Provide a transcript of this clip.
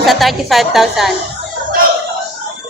Sa 35,000.